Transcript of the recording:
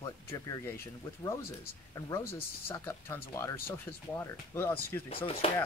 Put drip irrigation with roses, and roses suck up tons of water. So does water. Well, excuse me, so does grass.